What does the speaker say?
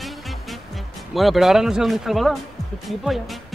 Bueno, pero ahora no sé dónde está el balón. Soy gilipollas.